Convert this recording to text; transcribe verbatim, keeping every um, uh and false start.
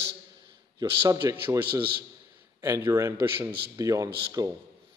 Your subject choices, and your ambitions beyond school.